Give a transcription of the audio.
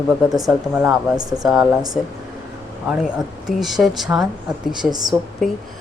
बघत असाल, तुम्हाला आवाज त्याचा आला असेल. आणि अतिशय छान, अतिशय सोपी.